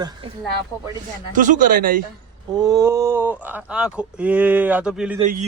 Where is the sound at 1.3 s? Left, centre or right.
Right.